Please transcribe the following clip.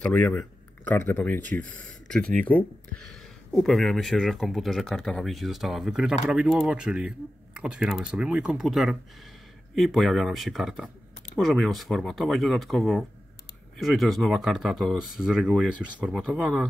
Instalujemy kartę pamięci w czytniku. Upewniamy się, że w komputerze karta pamięci została wykryta prawidłowo, czyli otwieramy sobie mój komputer i pojawia nam się karta. Możemy ją sformatować dodatkowo. Jeżeli to jest nowa karta, to z reguły jest już sformatowana.